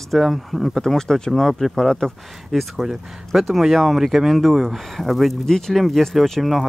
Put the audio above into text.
Потому что очень много препаратов исходит. Поэтому я вам рекомендую быть бдительным, если очень много.